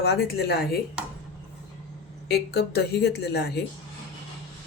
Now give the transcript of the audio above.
रवा घेतलेला आहे, 1 कप दही घेतलेला आहे.